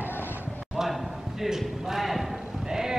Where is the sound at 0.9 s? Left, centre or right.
Centre.